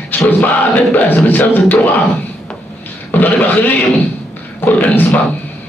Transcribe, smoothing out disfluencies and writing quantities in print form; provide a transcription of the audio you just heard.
יש לו זמן, אין בעיה, זה בסדר, זה תורה. בדברים אחרים, כל אין זמן.